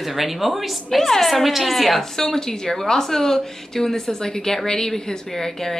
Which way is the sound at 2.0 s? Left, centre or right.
Centre.